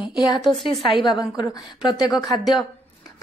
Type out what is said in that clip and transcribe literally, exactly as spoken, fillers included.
ଏହା ତ ଶ୍ରୀ ସାଇବାବାଙ୍କର ପ୍ରତ୍ୟେକ ଖାଦ୍ୟ।